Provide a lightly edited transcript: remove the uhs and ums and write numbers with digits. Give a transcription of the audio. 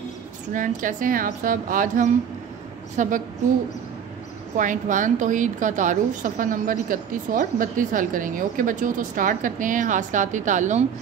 Student कैसे हैं आप सब। आज हम सबक 2.1 तौहीद का तारुफ़ सफ़ा नंबर 31 और 32 हल करेंगे। ओके बच्चों, तो स्टार्ट करते हैं। हासिलात ताल्लुम।